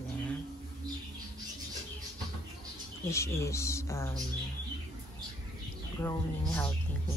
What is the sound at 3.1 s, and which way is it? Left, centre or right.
Speech, centre.